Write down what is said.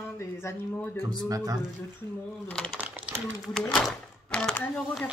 Des animaux, de Comme ce matin. nous, De tout le monde, que vous voulez. 1,99 €.